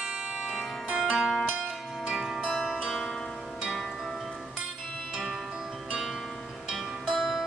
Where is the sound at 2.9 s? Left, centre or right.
Centre.